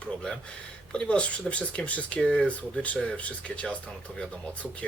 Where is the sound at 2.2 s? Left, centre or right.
Centre.